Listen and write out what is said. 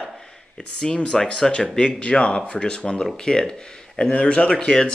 It seems like such a big job for just one little kid. And then there's other kids.